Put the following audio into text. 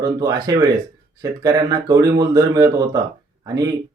परंतु अशा वेळेस शेतकऱ्यांना कवडीमोल दर मिळत होता आणि.